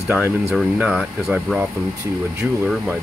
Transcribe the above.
Diamonds or not, because I brought them to a jeweler, my